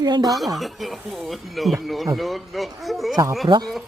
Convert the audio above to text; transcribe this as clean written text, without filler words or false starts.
ஏன்டா? சாப்பிட்றா.